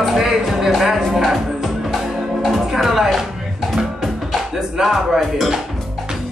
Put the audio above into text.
Stage and then magic happens. It's kind of like this knob right here.